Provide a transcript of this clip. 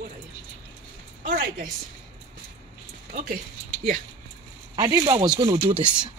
All right, guys. Okay, yeah. I didn't know I was going to do this.